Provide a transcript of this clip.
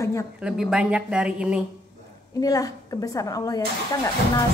Lebih banyak dari ini. Inilah kebesaran Allah ya. Kita nggak kenal.